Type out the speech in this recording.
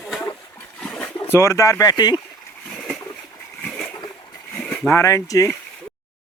जोरदार बॅटिंग नारायणची.